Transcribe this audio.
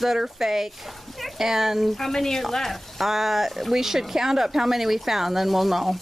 That are fake. And how many are left? We should count up how many we found, then we'll know.